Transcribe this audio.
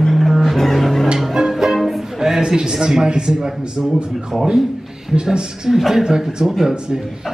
Es ist ein Zeug. Ich meine, es ist wegen dem Sohn von Kari. Ist das gewesen? Stimmt, wegen der Zunderhölzli.